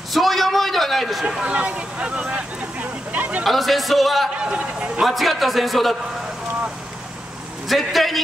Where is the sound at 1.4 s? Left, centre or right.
Right.